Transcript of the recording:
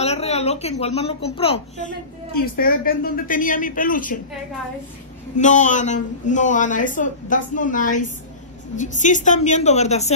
Le regaló, que en Walmart lo compró. Y ustedes ven dónde tenía mi peluche. Hey guys. No, Ana, no, Ana, eso, that's not nice. Sí están viendo, ¿verdad?